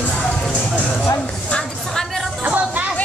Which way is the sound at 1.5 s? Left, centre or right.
Centre.